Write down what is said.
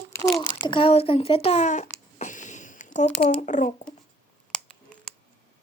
О, такая вот конфета Коко Року.